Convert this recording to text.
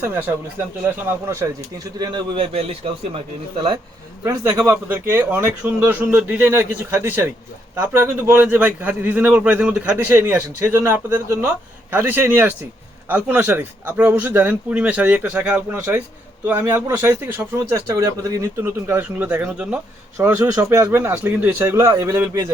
আমি আশাবুল ইসলাম চলে আসলাম আলপনা শাড়ি 393/42 গাউসিয়া মার্কেট নিচতলায়। ফ্রেন্ডস, দেখাবো আপনাদেরকে অনেক সুন্দর সুন্দর ডিজাইনার কিছু খাদি শাড়ি। তা আপনারা কিন্তু বলেন যে ভাই, খাদি রিজনেবল প্রাইসের মধ্যে খাদি শাড়ি নিয়ে আসেন, সেই জন্য আপনাদের জন্য খাদি শাড়ি নিয়ে আসছি আলপনা শাড়ি। আপনারা অবশ্যই জানেন পূর্ণিমা শাড়ি একটা শাখা আলপনা শাড়ি। তো আমি আলপনা শাড়ি থেকে সবসময় চেষ্টা করি আপনাদেরকে নিত্য নতুন কালেকশনগুলো দেখানোর জন্য। সরাসরি শপে আসবেন, আসলে কিন্তু এই শাড়িগুলো অ্যাভেলেবেল পেয়ে যাবেন।